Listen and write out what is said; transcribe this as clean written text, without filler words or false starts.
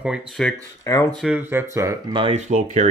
0.6 ounces. That's a nice little carry.